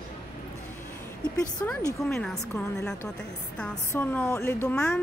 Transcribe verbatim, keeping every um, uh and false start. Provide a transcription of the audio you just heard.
I personaggi come nascono nella tua testa? Sono le domande?